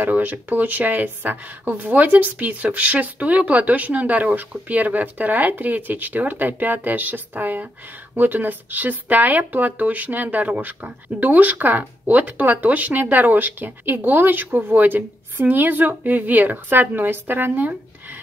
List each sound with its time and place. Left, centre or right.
0.0 s speech: right